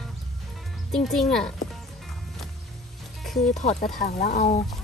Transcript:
จริงๆอ่ะ คือถอดกระถางแล้วเอา